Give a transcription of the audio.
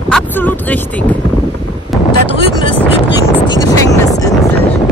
Absolut richtig. Da drüben ist übrigens die Gefängnisinsel.